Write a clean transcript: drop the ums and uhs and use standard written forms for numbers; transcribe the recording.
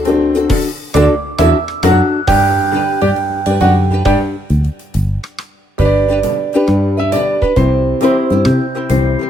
(no speech)